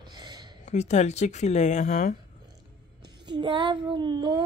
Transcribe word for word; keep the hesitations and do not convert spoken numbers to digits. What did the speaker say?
Kuital Chick-fil-A, aha. Never.